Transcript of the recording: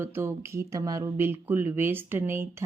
તો ઘી તમારું બિલકુલ વેસ્ટ નહીં થાય.